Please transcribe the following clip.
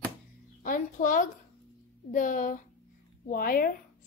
Unplug the wire.